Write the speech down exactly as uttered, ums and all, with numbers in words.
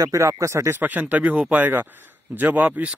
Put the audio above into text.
या फिर आपका सेटिस्फैक्शन तभी हो पाएगा जब आप इस।